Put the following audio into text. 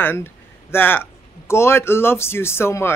That God loves you so much.